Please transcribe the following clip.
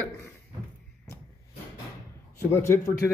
So that's it for today.